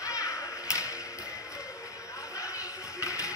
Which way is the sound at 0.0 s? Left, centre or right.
Left.